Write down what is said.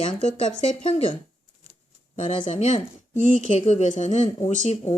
양끝값의 평균. 말하자면 이 계급에서는 55